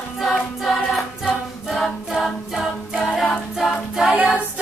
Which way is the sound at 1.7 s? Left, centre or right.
Centre.